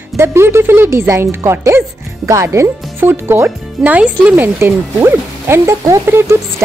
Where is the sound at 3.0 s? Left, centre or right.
Right.